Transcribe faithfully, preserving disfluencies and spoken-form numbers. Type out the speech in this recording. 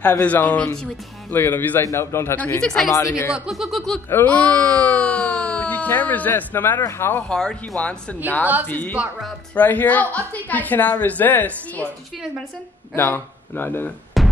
Have his own. I rate you a ten. Look at him. He's like, nope, don't touch me. no, He's excited to see me. Look, look, look, look, look. Ooh, oh. He can't resist. No matter how hard he wants to not he loves be his butt rubbed. Right here. Oh, update, guys. He cannot resist. He's, did you feed him his medicine? No, no, I didn't.